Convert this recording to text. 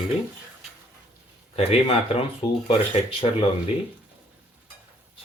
Curry మాత్రం super టెక్స్చర్లో ఉంది.